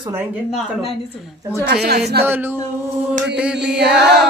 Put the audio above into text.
सुनाएंगे। चलो। मैं नहीं सुना। मुझे तो लूट लिया।